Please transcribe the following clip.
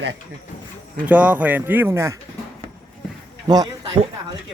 จอข่อยอันที่มึงนะ เนาะ